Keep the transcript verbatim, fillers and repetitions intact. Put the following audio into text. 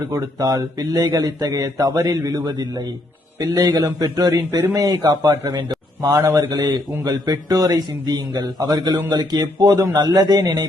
கொடுத்தால் பிள்ளைகள் இத்தகைய தவறில் விழுவதில்லை. பிள்ளைகளும் பெற்றோரின் பெருமையை காப்பாற்ற வேண்டும். மாணவர்களே, உங்கள் பெற்றோரை சிந்தியுங்கள். அவர்கள் உங்களுக்கு எப்போதும் நல்லதே நினை.